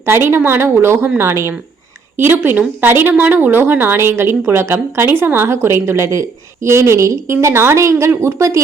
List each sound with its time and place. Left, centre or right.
0.0 s a woman's voice: right